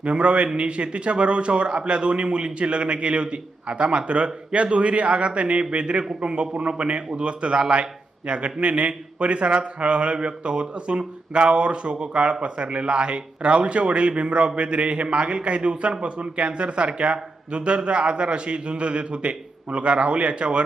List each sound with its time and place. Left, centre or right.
0.0 s a man's voice: right